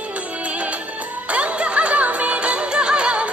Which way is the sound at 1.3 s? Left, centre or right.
Right.